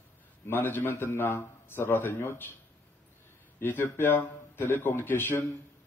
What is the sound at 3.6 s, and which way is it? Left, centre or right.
A man's voice, left.